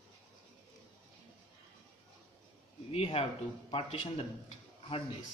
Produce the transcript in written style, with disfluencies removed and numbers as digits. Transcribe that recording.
We have to partition the hard disk.